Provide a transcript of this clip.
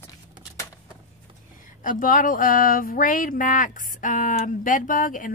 A bottle of Raid Max Bed Bug and